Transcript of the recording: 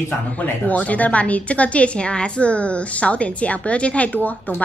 转得过来的。我觉得吧，你这个借钱啊，还是少点借啊，不要借太多，懂吧？